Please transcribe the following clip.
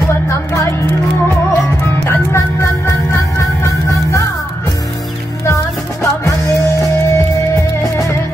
난난 말이요. 난난난난난난난난나 난감하네.